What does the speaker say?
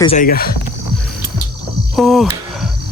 জায়গা। ও।